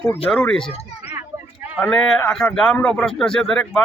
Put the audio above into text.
ખૂબ જરૂરી છે અને આખા ગામનો પ્રશ્ન છે. દરેક.